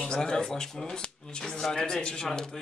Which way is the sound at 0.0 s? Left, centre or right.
Centre.